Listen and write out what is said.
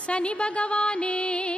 சனி பகவானே.